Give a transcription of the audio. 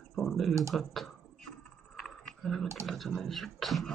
Po, dhe ju këtë. Edhe këtë le të në gjithë.